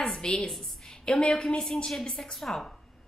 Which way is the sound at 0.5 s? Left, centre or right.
Centre.